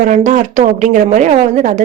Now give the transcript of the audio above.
தான் அர்த்தம் அப்படிங்கிற மாதிரி அவ வந்து ரதன்.